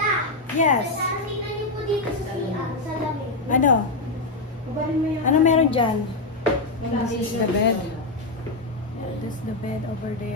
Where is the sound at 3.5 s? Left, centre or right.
Left.